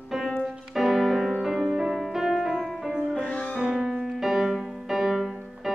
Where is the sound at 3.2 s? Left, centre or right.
Centre.